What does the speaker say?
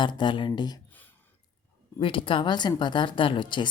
పదార్థాలండి. వీటికి కావాల్సిన పదార్థాలు వచ్చేసి.